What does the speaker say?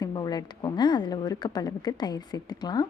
பவுல் எடுத்துக்கோங்க. அதில் ஒரு கப் அளவுக்கு தயிர் சேர்த்துக்கலாம்.